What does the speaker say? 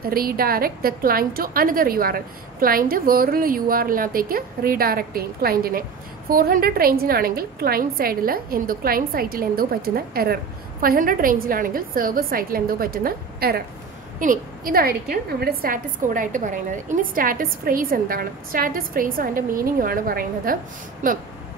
Redirect the client to another URL. Client വേറൊരു URLിനകത്തേക്ക് redirect ചെയ്യും ക്ലയൻറ്റിനെ. 400 റേഞ്ചിനാണെങ്കിൽ client സൈഡിൽ എന്തോ, ക്ലയൻറ്റ് സൈറ്റിൽ എന്തോ പറ്റുന്ന എറർ. 500 റേഞ്ചിലാണെങ്കിൽ സെർവർ സൈറ്റിൽ എന്തോ പറ്റുന്ന എറർ. ഇനി ഇതായിരിക്കും നമ്മുടെ സ്റ്റാറ്റസ് കോഡായിട്ട് പറയുന്നത്. ഇനി സ്റ്റാറ്റസ് ഫ്രേസ് എന്താണ്? സ്റ്റാറ്റസ് ഫ്രേസും അതിന്റെ മീനിങ്ങുമാണ് പറയുന്നത്.